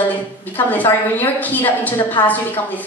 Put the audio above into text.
Become lethargic. When you're keyed up into the past, you become